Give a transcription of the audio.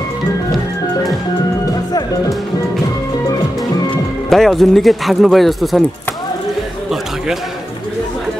दाइ हजुर निकै थाक्नु भयो जस्तो छ नि। थाक्यो।